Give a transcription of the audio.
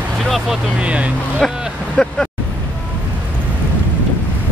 Tira uma foto minha aí.